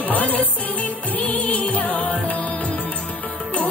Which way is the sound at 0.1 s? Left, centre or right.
Left.